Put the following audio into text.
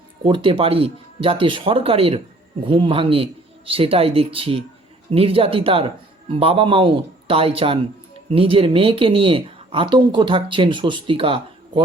করতে পারি যাতে সরকারের ঘুম ভাঙে, সেটাই দেখছি। নির্যাতিতার বাবা মাও তাই চান। নিজের মেয়েকে নিয়ে আতঙ্ক থাকছেন স্বস্তিকা।